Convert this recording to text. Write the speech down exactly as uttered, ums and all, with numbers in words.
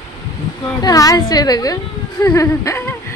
হাসছে দেখো।